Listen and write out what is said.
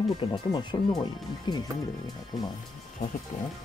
이런 것도 놔두면 쓸모가 있긴 있습니다. 여기 놔두면 자석도.